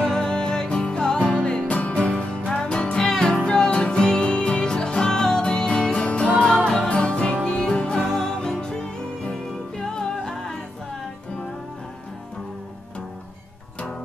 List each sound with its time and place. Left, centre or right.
0.0 s music: centre
6.4 s music: centre
8.1 s music: centre